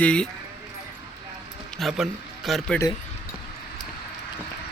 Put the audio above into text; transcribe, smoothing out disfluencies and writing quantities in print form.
हा पण कार्पेट आहे.